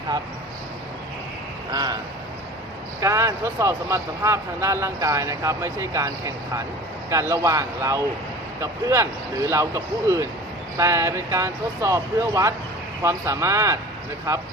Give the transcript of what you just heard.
ครับ การทดสอบสมรรถภาพทางด้านร่างกายนะครับ ไม่ใช่การแข่งขันกันระหว่างเรากับเพื่อนหรือเรากับผู้อื่น แต่เป็นการทดสอบเพื่อวัดความสามารถนะครับ